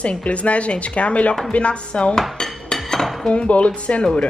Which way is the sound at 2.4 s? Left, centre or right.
Left.